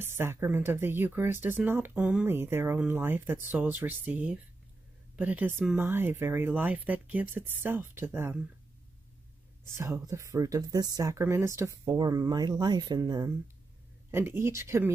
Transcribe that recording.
The sacrament of the Eucharist is not only their own life that souls receive, but it is my very life that gives itself to them. So the fruit of this sacrament is to form my life in them, and each